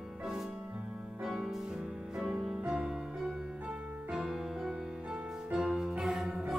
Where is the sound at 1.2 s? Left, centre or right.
Centre.